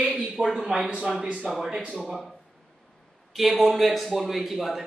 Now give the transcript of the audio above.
Equal to -1 पे इसका vertex होगा, k बोल लो x बोल लो एक ही बात है।